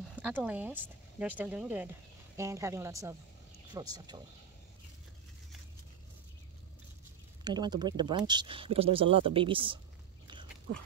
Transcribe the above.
At least they're still doing good and having lots of fruits actually. I don't want to break the branch because there's a lot of babies.